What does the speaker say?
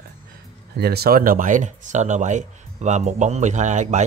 Hình như là 6N7 này, 6N7 và một bóng 12 AX7.